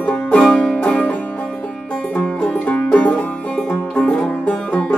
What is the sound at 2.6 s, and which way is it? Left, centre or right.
Banjo, left.